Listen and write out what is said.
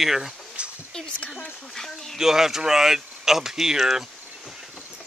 Here. It was comfortable back there. You'll have to ride up here.